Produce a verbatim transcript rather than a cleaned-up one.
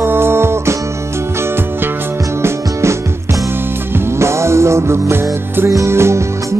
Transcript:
Μάλλον μέτριου.